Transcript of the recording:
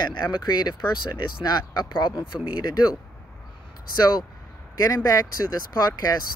I'm a creative person. It's not a problem for me to do. So getting back to this podcast.